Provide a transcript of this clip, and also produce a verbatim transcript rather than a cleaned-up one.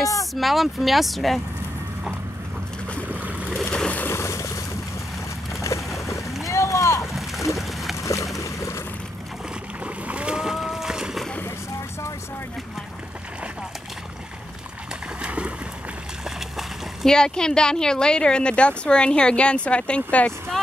I smell them from yesterday. Mila! Oh, okay, sorry, sorry, sorry, never mind. Yeah, I came down here later and the ducks were in here again, so I think that...